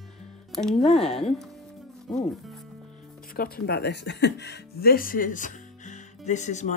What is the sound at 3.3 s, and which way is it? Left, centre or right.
Speech, left.